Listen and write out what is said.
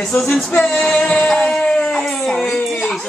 Missiles in space! I'm sorry, did I